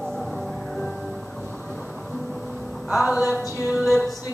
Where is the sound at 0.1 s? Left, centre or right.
Centre.